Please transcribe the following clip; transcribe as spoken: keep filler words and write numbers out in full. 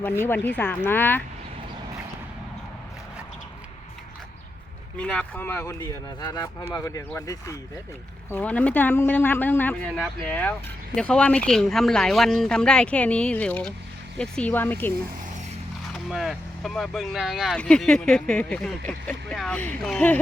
วันนี้วันที่สามนะ มีนับเข้ามาคนเดียวนะถ้านับเข้ามาคนเดียวก็วันที่สี่ได้นี่ โอ้อันนั้นไม่ต้องนับไม่ต้องนับไม่ต้องนับ ไม่ได้นับแล้ว เดี๋ยวเขาว่าไม่เก่งทำหลายวันทำได้แค่นี้เดี๋ยว FC ว่าไม่เก่งนะ ทำมาทำมาเบิ่งหน้างานจริงๆมันนั้น ไม่เอาโกง